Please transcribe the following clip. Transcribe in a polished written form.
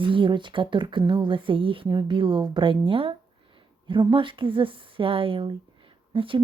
Зірочка торкнулася їхнього білого вбрання, і ромашки засяяли, наче.